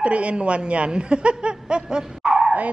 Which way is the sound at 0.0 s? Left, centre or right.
Right.